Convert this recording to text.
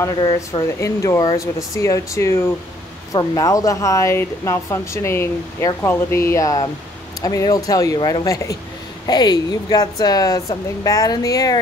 Monitors for the indoors with a CO2 formaldehyde malfunctioning air quality. I mean, it'll tell you right away. Hey, you've got something bad in the air.